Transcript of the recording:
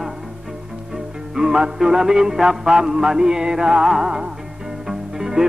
Ma solamente a fa maniera.